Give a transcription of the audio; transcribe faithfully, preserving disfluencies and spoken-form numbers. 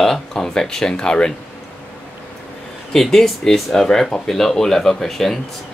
Convection current. Okay, this is a very popular O-level question.